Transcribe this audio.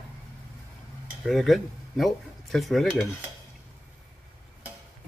Really good? No, tastes really good.